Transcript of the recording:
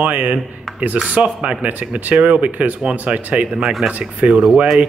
Iron is a soft magnetic material because once I take the magnetic field away,